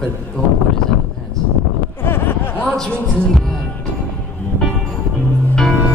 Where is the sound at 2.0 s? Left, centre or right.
Left.